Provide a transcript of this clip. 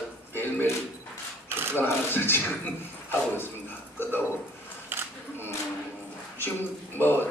매일매일 출퇴근하면서 지금 하고 있습니다. 끝나고 지금 뭐.